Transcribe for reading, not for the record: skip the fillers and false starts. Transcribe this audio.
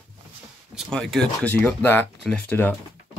It's quite good because you got that to lift it up.